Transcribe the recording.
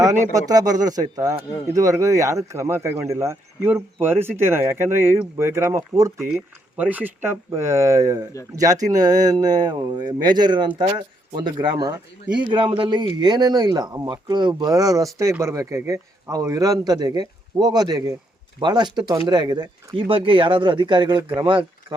ಪತ್ರ ಬರೆದ್ರು ಸಹಿತ ಇದುವರೆಗೂ ಯಾರು ಕ್ರಮ ಕೈಗೊಂಡಿಲ್ಲ. ಇವ್ರ ಪರಿಸ್ಥಿತಿ ಏನ? ಯಾಕಂದ್ರೆ ಈ ಗ್ರಾಮ ಪೂರ್ತಿ ಪರಿಶಿಷ್ಟ ಜಾತಿನ ಮೇಜರ್ ಇರೋಂಥ ಒಂದು ಗ್ರಾಮ. ಈ ಗ್ರಾಮದಲ್ಲಿ ಏನೇನೂ ಇಲ್ಲ. ಆ ಮಕ್ಕಳು ಬರೋ ರಸ್ತೆಗೆ ಬರ್ಬೇಕು ಹೇಗೆ, ಅವು ಇರೋಂಥದ್ದು ಹೇಗೆ, ಹೋಗೋದು ಹೇಗೆ, ಭಾಳಷ್ಟು ತೊಂದರೆ ಆಗಿದೆ. ಈ ಬಗ್ಗೆ ಯಾರಾದರೂ ಅಧಿಕಾರಿಗಳು ಕ್ರಮ.